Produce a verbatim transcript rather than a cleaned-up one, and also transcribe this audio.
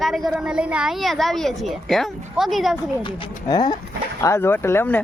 કારીગરોને લઈને અહીંયા જ આવીએ છીએ. કેમ? પોગી જાવ શ્રી હરી. હે, આજ હોટલ એમ ને?